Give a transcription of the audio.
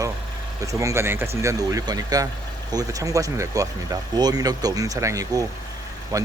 조만간 엔카 진단도 올릴 거니까 거기서 참고하시면 될 것 같습니다. 보험 이력도 없는 차량이고.